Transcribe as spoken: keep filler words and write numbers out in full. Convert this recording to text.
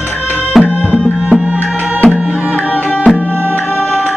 (no speech)